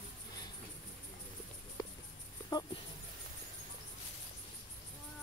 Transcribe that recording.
Oh.